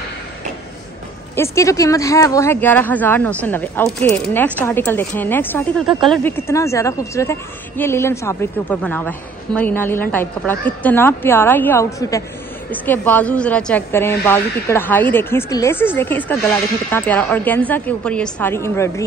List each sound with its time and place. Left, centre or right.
1.3 s speech: centre